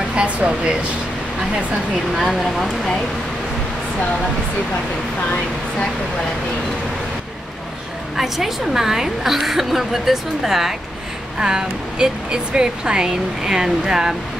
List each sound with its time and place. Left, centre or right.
0.1 s speech: right
2.1 s a woman's voice: centre
8.2 s a woman's voice: centre